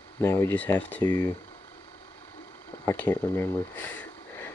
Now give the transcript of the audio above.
Now we just have to, I can't remember.